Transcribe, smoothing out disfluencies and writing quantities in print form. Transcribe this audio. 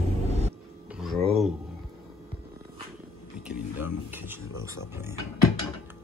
Bro, be getting done in the kitchen, bro. Stop playing.